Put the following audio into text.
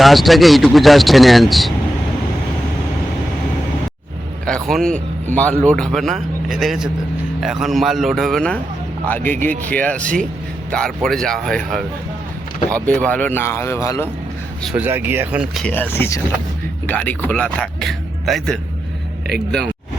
জাহাজটাকে এইটুকু জাহাজ টেনে আনছি। এখন মাল লোড হবে না, এ দেখেছো তো, এখন মাল লোড হবে না, আগে গিয়ে খেয়ে আসি, তারপরে যা হয় হবে, হবে ভালো না হবে ভালো। সোজা গিয়ে এখন খেয়ে আসি, চলো, গাড়ি খোলা থাক, তাই তো একদম।